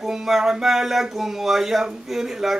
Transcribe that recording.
أعمالكم ويغفر لكم.